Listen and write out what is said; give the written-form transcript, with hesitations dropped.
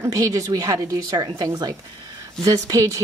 Pages we had to do certain things, like this page